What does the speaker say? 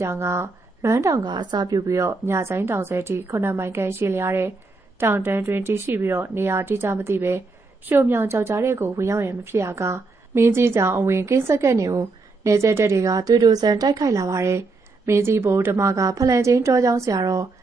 တောင်ကလွမ်းတောင်ကအစပြုပြီးတော့ ညဆိုင်တောင်ဆွဲထိ 9 မိုင်ခန့်ရှိလျားတဲ့တောင်တန်းတွင်တည်ရှိပြီးတော့ နေရာတိကျမသိပဲ ရှို့မြောင်ကြောက်ကြားတဲ့ကိုဝင်ရောက်ရန်မဖြစ်ရက မင်းကြီးကြောင့်အဝင်ကင်းစက်ကက်နေဦးနေကျက်တက်တွေက သွေးတိုးဆန်တိုက်ခိုက်လာပါတယ်။ မင်းကြီးဘိုးဓမ္မက ဖလန်ချင်းတောကျောင်းဆရာတော်။